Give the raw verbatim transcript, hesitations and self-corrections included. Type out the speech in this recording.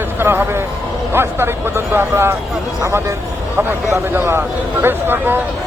করা হবে। দশ তারিখ পর্যন্ত আমরা আমাদের সমস্ত দাবি দাওয়া পেশ করব।